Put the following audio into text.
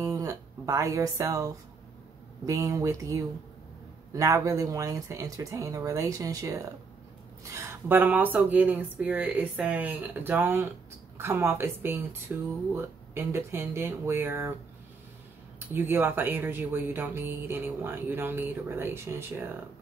By yourself, being with you, not really wanting to entertain a relationship. But I'm also getting Spirit is saying, don't come off as being too independent where you give off an energy where you don't need anyone, you don't need a relationship.